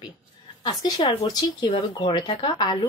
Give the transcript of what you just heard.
আজকে শেয়ার করছি কিভাবে ঘরে থাকা আলু।